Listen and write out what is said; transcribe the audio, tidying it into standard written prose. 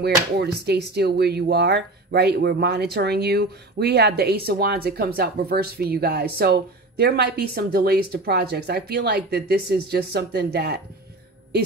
Or to stay still where you are, right? We're monitoring you. We have the Ace of Wands that comes out reversed for you guys. So there might be some delays to projects. I feel like that this is just something that is